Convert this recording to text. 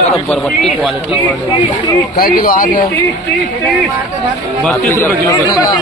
तो बरबट्टी क्वालिटी। कै किलो आज है? 32 रुपए किलो।